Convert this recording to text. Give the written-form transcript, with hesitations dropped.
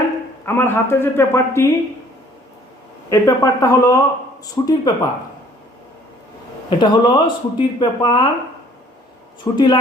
আমার হাতে যে পেপারটি, এই পেপারটা হলো ছুটির পেপার। এটা হলো ছুটির পেপার। ছুটি।